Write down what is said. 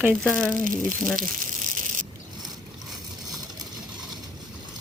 काही जा हे विकणार आहे.